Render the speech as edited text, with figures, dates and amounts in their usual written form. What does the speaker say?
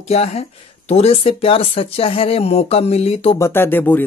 क्या है? तोरे से प्यार सच्चा है रे, मौका मिली तो बता देबो रे।